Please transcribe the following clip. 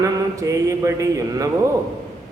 చేయబడి ఉన్నవో.